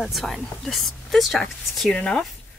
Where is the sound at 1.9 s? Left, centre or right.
Centre.